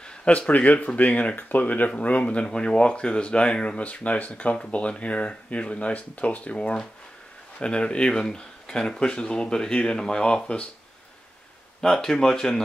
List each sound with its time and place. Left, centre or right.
0.0 s a sound: centre
0.5 s speech: left
11.8 s speech: centre